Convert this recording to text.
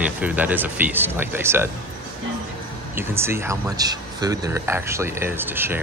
Food that is a feast, like they said. You can see how much food there actually is to share.